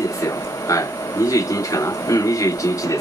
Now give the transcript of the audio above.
ですよ。はい。21日かな。うん、21日です。